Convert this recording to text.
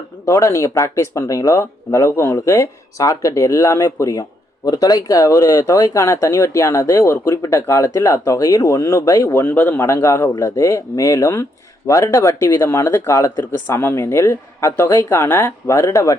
நீங்கள் ப்ராக்டிஸ் பண்ணுறீங்களோ அந்த அளவுக்கு உங்களுக்கு ஷார்ட்கட் எல்லாமே புரியும். ஒரு தொகைக்கான தனி வட்டியானது ஒரு குறிப்பிட்ட காலத்தில் அத்தொகையில் 1/9 மடங்காக உள்ளது. மேலும் வருட வட்டி வீதமானது காலத்திற்கு சமம் எனில் அத்தொகைக்கான வருட